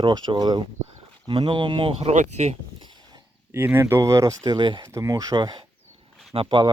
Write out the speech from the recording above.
Вирощували в минулому році і не довиростили, тому що напала.